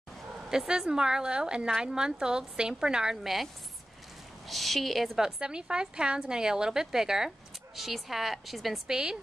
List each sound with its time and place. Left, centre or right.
0.5 s a woman's voice: centre
4.5 s a woman's voice: centre
8.8 s a woman's voice: centre